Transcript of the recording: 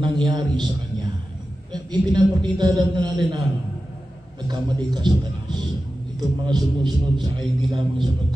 Nangyari sa kanya. Ipinapakita lang na natin na nagkamali ka, Satanas. Itong mga sumusunod sa akin, hindi lamang sa